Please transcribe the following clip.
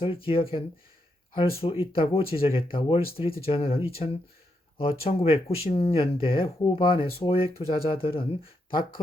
기억할 수 있다고 지적했다. 월스트리트 저널은 1990년대 후반의 소액 투자자들은